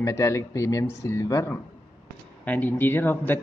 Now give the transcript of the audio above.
Metallic premium silver. And interior of the